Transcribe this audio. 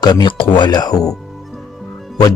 كمقوله.